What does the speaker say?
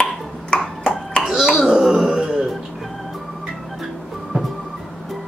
Ugh.